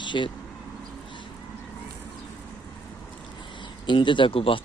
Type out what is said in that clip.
Ki, indi də Qubadlı.